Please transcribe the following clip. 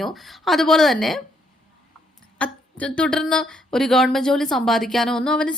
അതുപോലെ തന്നെ തുടർന്ന് ഒരു ഗവൺമെൻറ് ജോലി സമ്പാദിക്കാനോ ഒന്നും അവന്.